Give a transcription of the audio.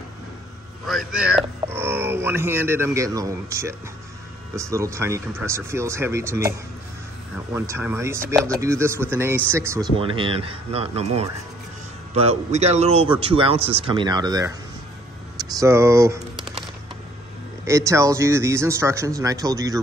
Right there. Oh, one-handed, I'm getting old shit. This little tiny compressor feels heavy to me. At one time, I used to be able to do this with an A6 with one hand, not no more. But we got a little over 2 ounces coming out of there. So it tells you these instructions, and I told you to